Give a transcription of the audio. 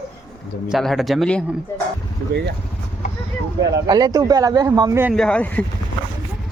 ચાલો હેડો, જમી લઈએ મમ્મી. અલે તું પેલા બે, મમ્મી ને બે.